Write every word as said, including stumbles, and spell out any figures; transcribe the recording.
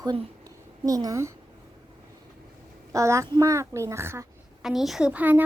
คน นี่นะ เรารักมากเลยนะคะ อันนี้คือผ้าหน้า